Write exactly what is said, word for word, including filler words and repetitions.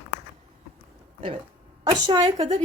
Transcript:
Evet. Aşağıya kadar.